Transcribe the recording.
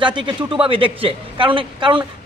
জাতিকে ছোটোভাবে দেখছে। কারণ কারণ।